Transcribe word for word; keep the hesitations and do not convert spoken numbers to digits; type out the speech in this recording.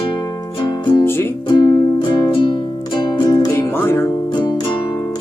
G, A minor,